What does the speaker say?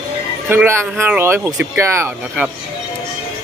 ข้างล่าง 569 นะครับ